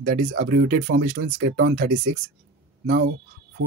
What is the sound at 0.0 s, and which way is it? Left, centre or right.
Speech, right.